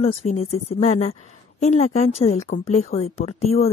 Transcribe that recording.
Los fines de semana en la cancha del Complejo Deportivo.